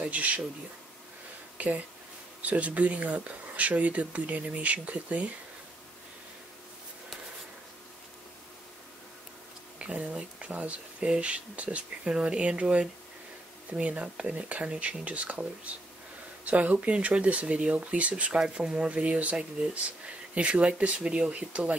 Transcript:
I just showed you. Okay, so it's booting up. I'll show you the boot animation quickly. Kind of like draws a fish. It says ParanoidAndroid 3 and up, and it kind of changes colors. So I hope you enjoyed this video. Please subscribe for more videos like this. And if you like this video, hit the like.